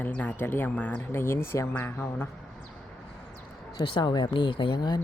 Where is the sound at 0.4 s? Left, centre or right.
Left.